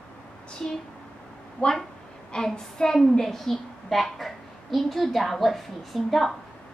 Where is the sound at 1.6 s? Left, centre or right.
Left.